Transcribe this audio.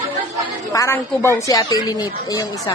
Parang kubaw si Ate Elinit, yung isa.